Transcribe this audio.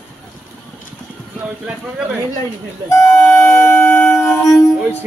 ওই।